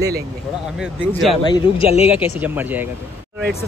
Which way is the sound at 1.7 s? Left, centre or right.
Left.